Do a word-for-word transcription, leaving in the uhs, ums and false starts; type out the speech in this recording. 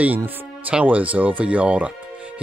Towers over Europe.